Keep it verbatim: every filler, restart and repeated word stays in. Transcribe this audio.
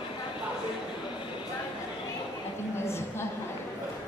I think there's.